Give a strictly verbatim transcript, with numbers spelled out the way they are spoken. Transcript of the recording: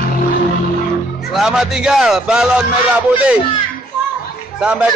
Selamat tinggal balon merah putih. Sampai.